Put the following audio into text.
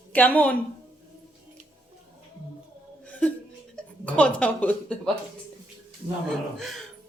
কেমন? কথা বলতে পারছে না, ভালো।